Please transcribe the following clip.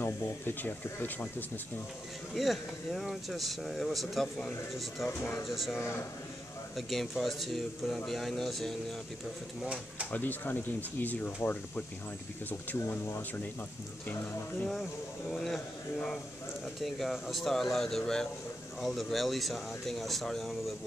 Ball pitch after pitch like this in this game? Yeah, just it was a tough one. Just a tough one. Just a game for us to put on behind us and be perfect tomorrow. Are these kind of games easier or harder to put behind you because of a 2-1 loss or an 8-0 game, 9-0 game? I think I started a lot of all the rallies. I think I started on with